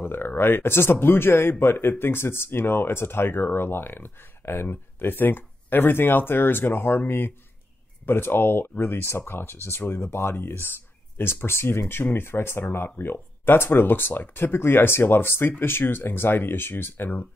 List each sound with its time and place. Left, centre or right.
0.0 s speech: left